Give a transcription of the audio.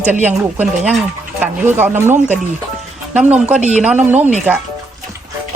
จะเลี้ยงลูกเพิ่นก็ยังตันอยู่คือเก่าน้ำนมก็ดี น้ำนมก็ดีเนาะน้ำนมนี่ก็